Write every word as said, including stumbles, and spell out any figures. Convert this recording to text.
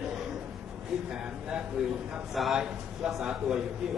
ที่แขนและมือข้างซ้ายรักษาตัวอยู่ที่